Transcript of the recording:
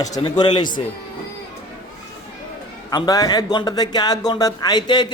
করে লাইছে। আমরা 1 ঘন্টা থেকে 1 ঘন্টা আইতে আইতে।